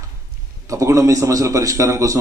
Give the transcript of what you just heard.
తప్పకుండా మీ సమస్యల పరిష్కారం కోసం.